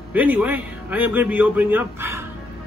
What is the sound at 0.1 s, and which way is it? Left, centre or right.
A man's voice, centre.